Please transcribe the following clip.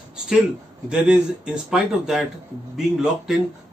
Still, there is, in spite of that being locked in,